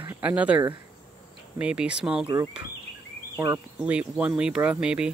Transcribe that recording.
Another maybe small group, or one Libra maybe.